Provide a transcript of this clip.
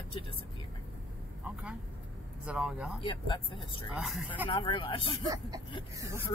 To disappear. Okay. Is that all I got? Yep, that's the history. There's not very much.